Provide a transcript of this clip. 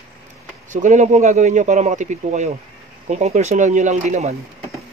So ganun lang po ang gagawin nyo para makatipid po kayo. Kung pang personal nyo lang din naman.